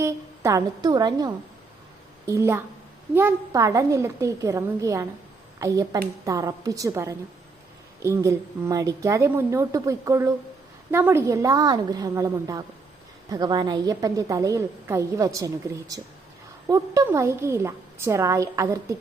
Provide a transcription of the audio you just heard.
തണുത്തുറഞ്ഞോ? ഇല്ല, ഞാൻ പടനിലത്തേക്ക് ഇറങ്ങുകയാണ്, അയ്യപ്പൻ തറപ്പിച്ചു പറഞ്ഞു. എങ്കിൽ മടിക്കാതെ മുന്നോട്ട് പൊയ്ക്കൊള്ളൂ, നമ്മുടെ എല്ലാ അനുഗ്രഹങ്ങളും ഉണ്ടാകും. ഭഗവാൻ അയ്യപ്പന്റെ തലയിൽ കൈവച്ചനുഗ്രഹിച്ചു. ഒട്ടും വൈകിയില്ല, ചെറായി അതിർത്തി.